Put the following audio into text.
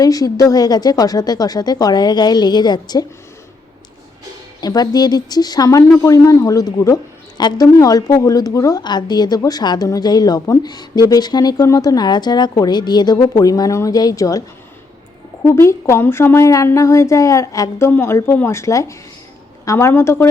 সিদ্ধ হয়ে গেছে, কষাতে কষাতে কড়াইয়ের গায়ে লেগে যাচ্ছে। এবার দিয়ে দিচ্ছি সামান্য পরিমাণ হলুদ গুঁড়ো, একদমই অল্প হলুদ গুঁড়ো, আর দিয়ে দেবো স্বাদ অনুযায়ী লবণ। দিয়ে বেশ খানিকক্ষণ মতো নাড়াচাড়া করে দিয়ে দেবো পরিমাণ অনুযায়ী জল। খুবই কম সময়ে রান্না হয়ে যায় আর একদম অল্প মশলায়। আমার মতো করে।